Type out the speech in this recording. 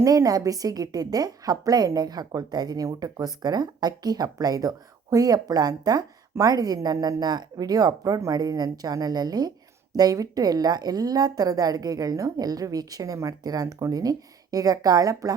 ಎಣ್ಣೆನ ಬಿಸಿಗಿಟ್ಟಿದ್ದೆ, ಹಪ್ಪಳ ಎಣ್ಣೆಗೆ ಹಾಕ್ಕೊಳ್ತಾ ಇದ್ದೀನಿ ಊಟಕ್ಕೋಸ್ಕರ. ಅಕ್ಕಿ ಹಪ್ಪಳ ಇದು, ಹುಯಿ ಹಪ್ಪಳ ಅಂತ ಮಾಡಿದ್ದೀನಿ. ನಾನು ನನ್ನ ವಿಡಿಯೋ ಅಪ್ಲೋಡ್ ಮಾಡಿದ್ದೀನಿ ನನ್ನ ಚಾನಲಲ್ಲಿ. ದಯವಿಟ್ಟು ಎಲ್ಲ ಎಲ್ಲ ಥರದ ಅಡುಗೆಗಳನ್ನು ಎಲ್ಲರೂ ವೀಕ್ಷಣೆ ಮಾಡ್ತೀರಾ ಅಂದ್ಕೊಂಡಿದ್ದೀನಿ. ಈಗ ಕಾಳಹಪ್ಪಳ.